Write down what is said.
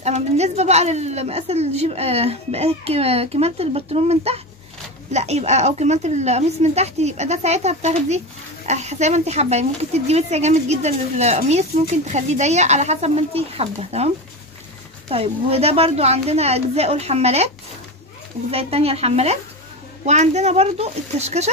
اما بالنسبة بقى للمقاس الجيب بقى كمالة البنطلون من تحت، لا يبقى أو كمالة القميص من تحت، يبقى ده ساعتها بتاخدي زي ما انت حابة. يعني ممكن تدي وسع جامد جدا للقميص، ممكن تخليه ضيق على حسب ما انت حابة. تمام. طيب وده برضو عندنا أجزاء الحمالات، الاجزاء التانية الحمالات، وعندنا برضو الكشكشه.